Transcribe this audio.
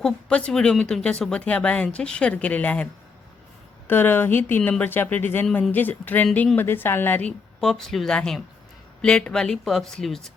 खूपच व्हिडिओ मी तुमच्यासोबत ह्या बाह्यांचे शेअर केलेले आहेत. तर ही 3 नंबरची आपली डिझाईन म्हणजेच ट्रेंडिंगमध्ये चालणारी पफ स्लीव्ज आहे, प्लेटवाली पफ स्लीव्ज.